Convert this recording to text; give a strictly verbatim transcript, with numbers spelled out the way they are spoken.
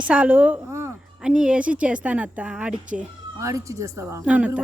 మసాలు అన్నీ వేసి చేస్తాను అత్త, ఆడిచ్చి. ఆడిచ్చి చేస్తావా? అవునత్త.